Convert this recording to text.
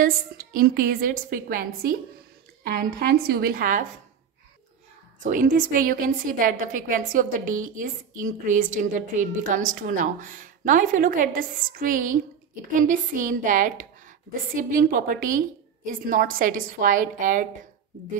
Just increase its frequency, and hence you will have, so in this way you can see that the frequency of the D is increased in the tree, it becomes 2 now. Now if you look at this tree, it can be seen that the sibling property is not satisfied at this.